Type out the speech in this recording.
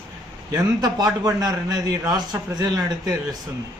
ఎంత పాటుపడినారనేది రాష్ట్ర ప్రజలను అడిగితే తెలుస్తుంది.